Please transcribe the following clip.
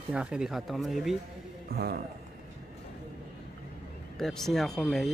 आंखें दिखाता हूँ मैं ये भी। हाँ, पेप्सी आंखों में।